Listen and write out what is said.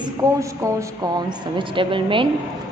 Scones, scones, scones, the vegetable man.